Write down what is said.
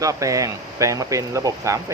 ก็แปลงมาเป็นระบบ3เฟ